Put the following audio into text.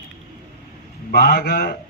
బాగా.